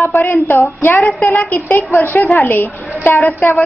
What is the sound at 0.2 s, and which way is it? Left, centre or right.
A woman's voice, left.